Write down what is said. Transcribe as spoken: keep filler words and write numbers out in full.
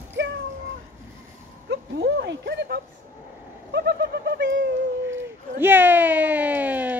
Go. Good boy. Come on, Bobs. Bobby. Yay!